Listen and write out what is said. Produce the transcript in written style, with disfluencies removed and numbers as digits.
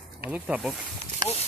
Oh, look at that buck.